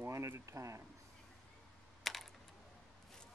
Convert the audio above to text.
One at a time.